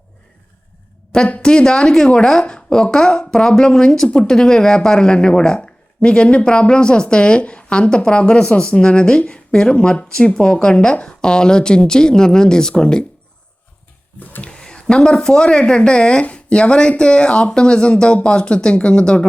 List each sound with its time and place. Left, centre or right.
1.4 s a woman's voice: centre
14.4 s a woman's voice: centre